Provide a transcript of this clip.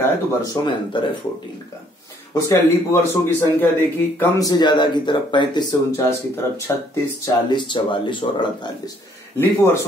है, तो वर्षों में अंतर है 14 का। उसके बाद लीप वर्षों की संख्या देखी, कम से ज्यादा की तरफ 35 से 49 की तरफ 36, 40, 44 और 48। लीप वर्षों।